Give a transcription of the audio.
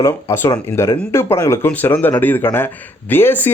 அசுரன் இந்த ரெண்டு படங்களுக்கும் சிறந்த நடிகருக்கான தேசிய